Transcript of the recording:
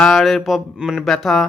ঘাড়ের মানে ব্যথা।